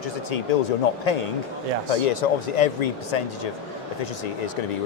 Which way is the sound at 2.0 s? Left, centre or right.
Left.